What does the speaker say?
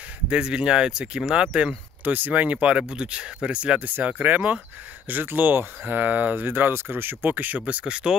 Де звільняються кімнати, то сімейні пари будуть переселятися окремо. Житло, відразу скажу, що поки що безкоштовне.